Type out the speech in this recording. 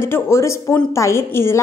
வந்துட்டு ஒரு ஸ்பூன் தயிர் இதில்.